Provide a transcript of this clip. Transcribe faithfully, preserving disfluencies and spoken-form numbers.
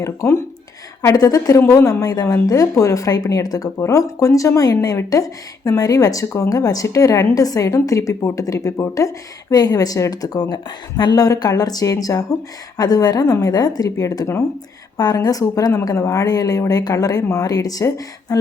இருக்கும். அடுத்தது திரும்பவும் நம்ம இதை வந்து ஃப்ரை பண்ணி எடுத்துக்க போகிறோம். கொஞ்சமாக எண்ணெய் விட்டு இந்த மாதிரி வச்சுக்கோங்க. வச்சுட்டு ரெண்டு சைடும் திருப்பி போட்டு திருப்பி போட்டு வேக வச்சு எடுத்துக்கோங்க. நல்ல ஒரு கலர் சேஞ்ச் ஆகும். அது வரை நம்ம இதை திருப்பி எடுத்துக்கணும். பாருங்கள், சூப்பராக நமக்கு அந்த வாழை இலையோடைய கலரே மாறிடுச்சு.